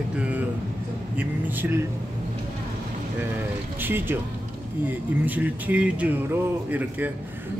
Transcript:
그 임실 치즈, 이 임실 치즈로 이렇게.